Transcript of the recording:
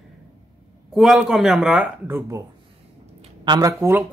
কোয়ালকমে আমরা ঢুকবো। আমরা